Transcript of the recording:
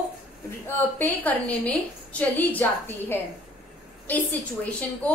पे करने में चली जाती है। इस सिचुएशन को।